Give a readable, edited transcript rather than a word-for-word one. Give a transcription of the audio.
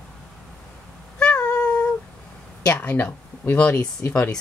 Hello. Yeah, I know. You've already